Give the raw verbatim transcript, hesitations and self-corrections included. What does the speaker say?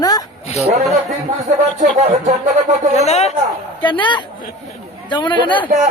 না। বুঝতে পারছো, জঙ্গলের মধ্যে। কেন যাবো না কেন?